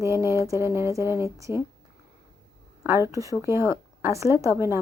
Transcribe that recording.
দিয়ে নেড়ে চেড়ে নেড়ে চেড়ে নিচ্ছি। আর একটু শুকিয়ে আসলে তবে না।